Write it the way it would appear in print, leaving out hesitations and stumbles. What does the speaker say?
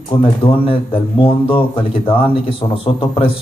Come donne del mondo, quelle che da anni che sono sotto pressione.